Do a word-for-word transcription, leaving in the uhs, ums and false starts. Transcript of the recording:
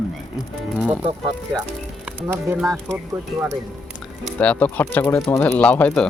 কত খরচা, কোনো দেনা শোধ করতে পারেনি। তা এত খরচা করে তোমাদের লাভ হয় তো?